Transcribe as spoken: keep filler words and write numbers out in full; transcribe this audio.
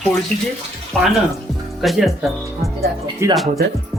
कोळशीची पानं कशी असतात हा, ते दाखव. ती दाखवतात.